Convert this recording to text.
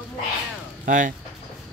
Hai.